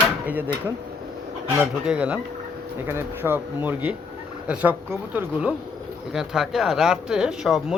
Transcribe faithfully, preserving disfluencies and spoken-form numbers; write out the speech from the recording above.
এই যে দেখুন, আমরা ঢুকে গেলাম। এখানে সব মুরগি, সব কবুতরগুলো এখানে থাকে, আর রাত্রে সব।